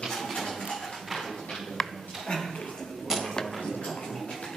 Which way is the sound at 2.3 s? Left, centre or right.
Left.